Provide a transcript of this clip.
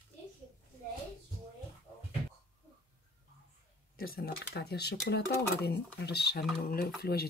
درت أنا قطعه ديال الشوكولاتة وغادي نرشها من في الوجه.